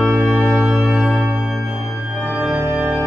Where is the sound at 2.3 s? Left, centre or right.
Centre.